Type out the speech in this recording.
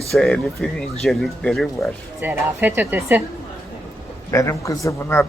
Elif'in incelikleri var. Zerafet ötesi. Benim kızımın adı.